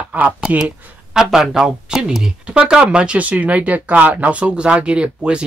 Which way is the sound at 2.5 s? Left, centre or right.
Right.